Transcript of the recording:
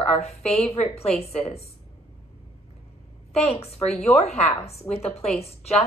Our favorite places. Thanks for your house with a place just